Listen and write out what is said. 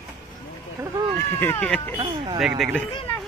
देख देख देख।